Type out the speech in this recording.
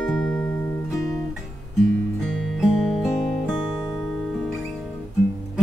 (no speech)